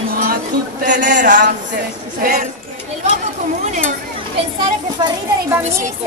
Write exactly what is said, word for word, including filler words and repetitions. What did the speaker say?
A tutte le razze. È luogo comune pensare che far ridere i bambini sia